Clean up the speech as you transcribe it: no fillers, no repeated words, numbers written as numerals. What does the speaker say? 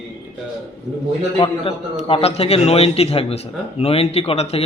এটা মহিলাদের নিরাপত্তার ব্যাপারে কটা থেকে নো এন্ট্রি থাকবে sir? হ্যাঁ? নো এন্ট্রি কটা থেকে?